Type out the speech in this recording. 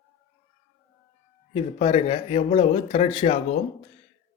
இது பாருங்கள், எவ்வளவு திரட்சியாகவும்.